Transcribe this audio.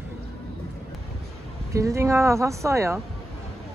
빌딩 하나 샀어요.